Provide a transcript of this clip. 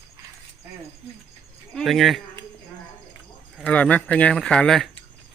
เป็นไง อร่อยไหมเป็นไง มันขาดอะไร